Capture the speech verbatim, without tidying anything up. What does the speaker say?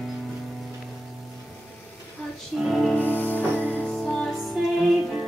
Our Jesus, our Savior.